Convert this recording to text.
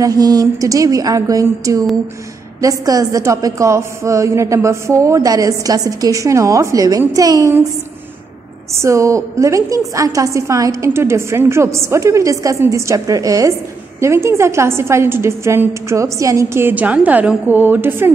Rahim. Today we are going to discuss the topic of unit number 4, that is classification of living things. So living things are classified into different groups. What we will discuss in this chapter is living things are classified into different groups, यानी कि जानदारों को different